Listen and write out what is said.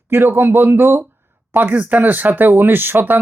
কীরকম বন্ধু? পাকিস্তানের সাথে 19%।